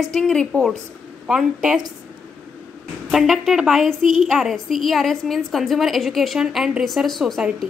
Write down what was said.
Interesting reports on tests conducted by CERS. CERS means Consumer Education and Research Society.